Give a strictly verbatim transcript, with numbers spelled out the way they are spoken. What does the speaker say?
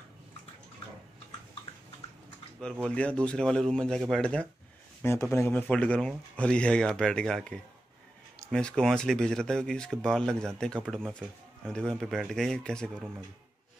बार बोल दिया दूसरे वाले रूम में जाके बैठ जा, मैं यहाँ पे अपने कपड़े फोल्ड करूँगा। और ये है यहाँ बैठ गया आके। मैं इसको वहाँ से लिए भेज रहा था क्योंकि इसके बाल लग जाते हैं कपड़ों में। फिर मैं देखो यहाँ पे बैठ गई है, कैसे करूँ मैं अभी।